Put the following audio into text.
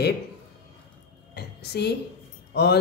See all.